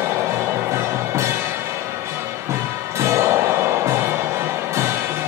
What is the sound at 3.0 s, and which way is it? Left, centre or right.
Music, right.